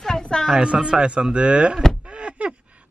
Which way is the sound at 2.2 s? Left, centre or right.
Right.